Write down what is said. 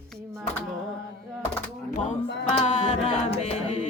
봄바람에.